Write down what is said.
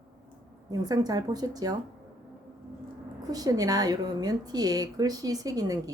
영상 잘 보셨죠? 쿠션이나 이런 면티에 글씨 새기는 게.